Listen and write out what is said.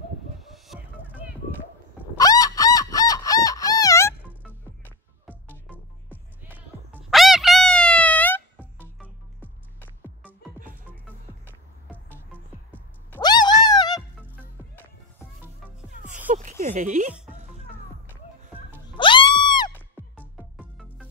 Okay.